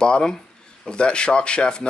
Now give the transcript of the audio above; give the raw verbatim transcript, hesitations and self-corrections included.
Bottom of that shock shaft nut.